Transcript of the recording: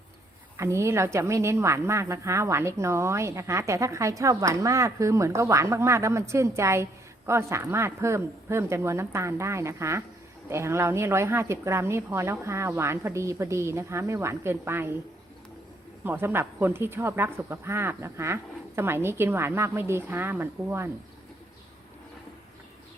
อันนี้เราจะไม่เน้นหวานมากนะคะ หวานเล็กน้อยนะคะ แต่ถ้าใครชอบหวานมากคือเหมือนกับหวานมากๆ แล้วมันชื่นใจ ก็สามารถเพิ่มจำนวนน้ำตาลได้นะคะ แต่ของเรานี่150 กรัมนี่พอแล้วค่ะหวานพอดีพอดีนะคะ ไม่หวานเกินไป เหมาะสำหรับคนที่ชอบรักสุขภาพนะคะ สมัยนี้กินหวานมากไม่ดีค่ะ มันอ้วน